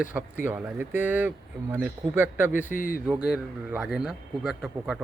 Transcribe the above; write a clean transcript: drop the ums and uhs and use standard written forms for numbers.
সব থেকে ভালো। আর এতে মানে খুব একটা বেশি রোগের লাগে না, খুব একটা পোকা।